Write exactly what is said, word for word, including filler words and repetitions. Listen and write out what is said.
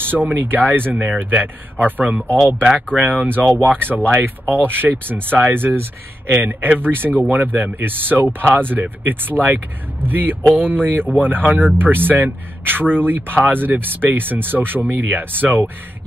So many guys in there that are from all backgrounds, all walks of life, all shapes and sizes, and every single one of them is so positive. It's like the only one hundred percent truly positive space in social media. So